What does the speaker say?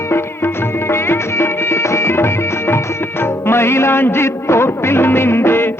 മൈലാഞ്ചിത്തോപ്പിൽ നിന്റെ.